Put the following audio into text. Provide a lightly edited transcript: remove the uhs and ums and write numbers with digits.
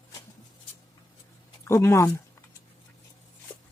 Обман.